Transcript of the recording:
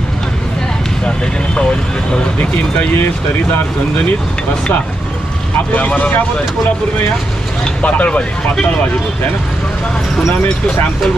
कांद्याची आणि पावाची प्लेट. देखिए, इनका ये तरीदार झणझणीत रस्सा. आप लोग इसको क्या बोलते हैं कोल्हापुर में यहाँ? पातळ भाजी. पातळ भाजी बोलते हैं ना. पुणे में इसको सैंपल.